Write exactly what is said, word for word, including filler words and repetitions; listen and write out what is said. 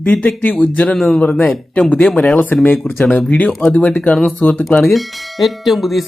Detective Ujjwalan എന്ന് പറയുന്ന ഏറ്റവും പുതിയ മലയാള സിനിമയെക്കുറിച്ചാണ്. വീഡിയോ ആദ്യമായിട്ട് കാണുന്ന സുഹൃത്തുക്കളാണെങ്കിൽ ഏറ്റവും പുതിയ.